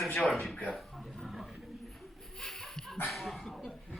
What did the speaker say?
Wziąłem piłkę.